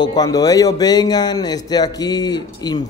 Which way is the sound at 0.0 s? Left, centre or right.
Centre.